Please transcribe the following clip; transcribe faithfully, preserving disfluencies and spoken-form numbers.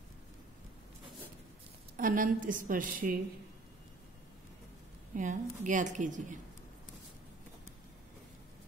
अनंत स्पर्शी या ज्ञात कीजिए।